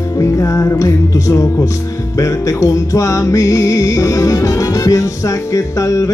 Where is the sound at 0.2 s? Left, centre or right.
Left.